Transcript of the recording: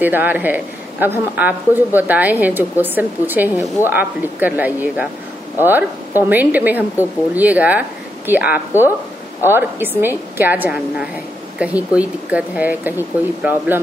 मज़ेदार है। अब हम आपको जो बताए हैं, जो क्वेश्चन पूछे हैं, वो आप लिख कर लाइएगा और कमेंट में हमको बोलिएगा कि आपको और इसमें क्या जानना है, कहीं कोई दिक्कत है, कहीं कोई प्रॉब्लम।